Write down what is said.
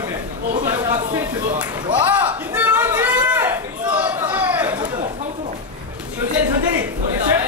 좋아! 김대호 화이팅! 천천히 천천히.